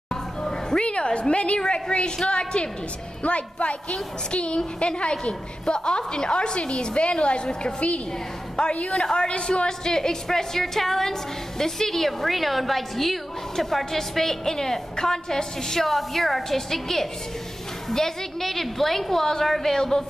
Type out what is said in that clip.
Reno has many recreational activities like biking, skiing, and hiking, but often our city is vandalized with graffiti. Are you an artist who wants to express your talents? The City of Reno invites you to participate in a contest to show off your artistic gifts. Designated blank walls are available.